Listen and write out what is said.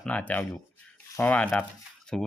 น่าจะเอาอยู่ เพราะว่าดับ